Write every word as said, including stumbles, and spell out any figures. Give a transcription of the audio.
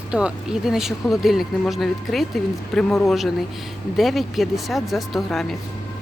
То єдине, що холодильник не можна відкрити, він приморожений. дев'ять п'ятдесят за сто грамів.